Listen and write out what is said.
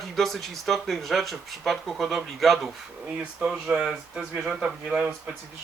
Takich dosyć istotnych rzeczy w przypadku hodowli gadów jest to, że te zwierzęta wydzielają specyficzny